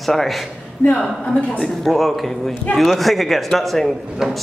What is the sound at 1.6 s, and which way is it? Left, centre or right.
Speech, centre.